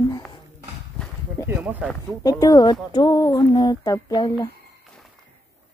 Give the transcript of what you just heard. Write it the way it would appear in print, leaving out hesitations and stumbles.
Peb twb rub nws tawm plaws los.